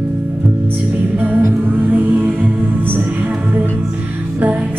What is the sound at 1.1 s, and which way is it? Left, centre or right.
Music, right.